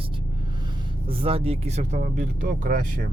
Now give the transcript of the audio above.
Ззаді якийсь автомобіль, то краще.